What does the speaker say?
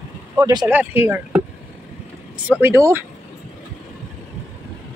Oh, there's a lot here. This is what we do.